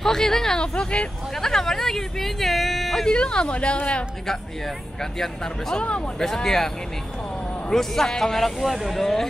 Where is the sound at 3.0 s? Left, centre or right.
Centre.